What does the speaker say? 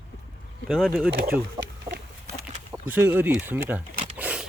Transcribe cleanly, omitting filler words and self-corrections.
병아리 어디 쪽 구석에 어디 있습니다.